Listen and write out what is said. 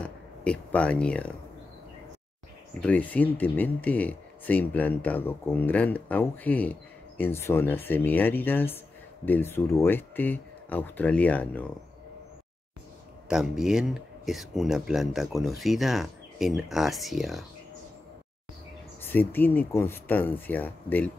España. Recientemente se ha implantado con gran auge en zonas semiáridas del suroeste australiano. También es una planta conocida en Asia. Se tiene constancia del